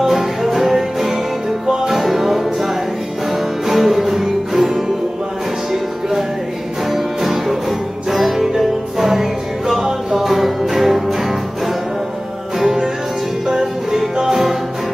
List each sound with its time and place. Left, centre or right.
0.0 s music: centre
12.5 s music: centre